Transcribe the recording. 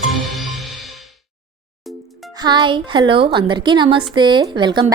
Hi, hello, అందరికీ నమస్తే. Welcome.